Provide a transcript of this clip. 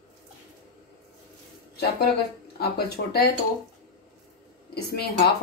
Chopper अगर आपका छोटा है तो इसमें हाफ।